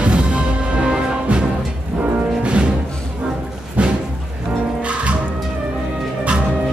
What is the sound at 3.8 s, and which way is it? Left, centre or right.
Music, right.